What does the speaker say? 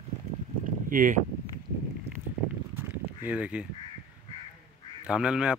ये देखिए थंबनेल में आप।